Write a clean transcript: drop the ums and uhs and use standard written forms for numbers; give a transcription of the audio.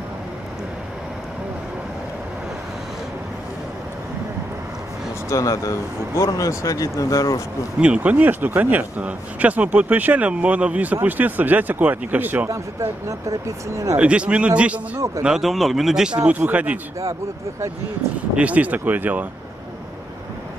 Ну что, надо в уборную сходить на дорожку? Не, ну конечно, конечно. Сейчас мы под причалем, можно вниз опуститься, взять аккуратненько все. Там же нам торопиться не надо. Здесь минут 10, много, народу много, минут 10 будут выходить. Там, да, будут выходить. Есть такое дело.